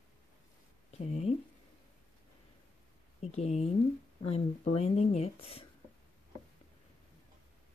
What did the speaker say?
Okay, again, I'm blending it.